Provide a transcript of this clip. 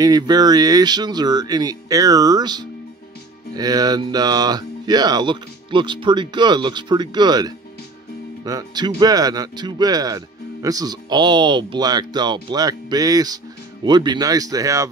Any variations or any errors. And yeah, looks pretty good. Looks pretty good. Not too bad, not too bad. This is all blacked out. Black base. Would be nice to have.